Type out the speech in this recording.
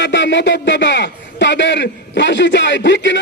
মদতদাতা, তাদের ফাঁসি চাই, ঠিক কিনা?